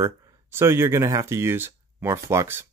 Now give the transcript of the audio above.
So you're going to have to use more flux.